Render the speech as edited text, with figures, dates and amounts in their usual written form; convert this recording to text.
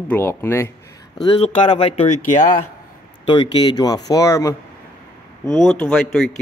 Bloco, né? Às vezes o cara vai torquear, torqueia de uma forma, o outro vai torquear.